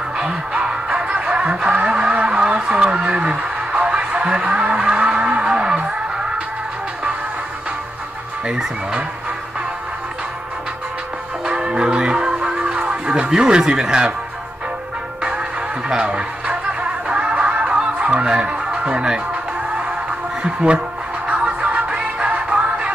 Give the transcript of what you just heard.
ASMR? Really? The viewers even have the power. Fortnite. Fortnite.